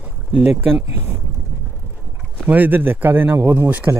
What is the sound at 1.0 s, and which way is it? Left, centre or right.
Speech, right.